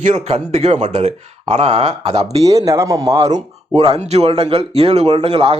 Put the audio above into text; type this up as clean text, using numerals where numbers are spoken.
Hero கண்டுக்கவே மாட்டார். ஆனால் அது அப்படியே நிலமை மாறும். ஒரு 5 வருடங்கள் 7 வருடங்கள் ஆக.